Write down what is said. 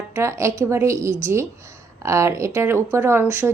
একেবারে ইজি। আর এটার উপরের অংশ।